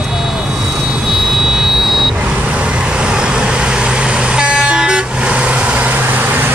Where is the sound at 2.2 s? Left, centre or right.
Centre.